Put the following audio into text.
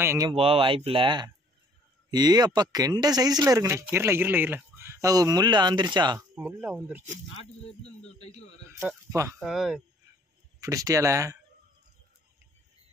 எங்கேயும் போக வாய்ப்பில்ல. ஏ அப்பா கெண்ட சைஸில் இருக்குண்ணே. இருல இருல இருல, அது முள் ஆந்துருச்சா? முள்ள வந்துருச்சு. அப்பா பிடிச்சிட்டியால?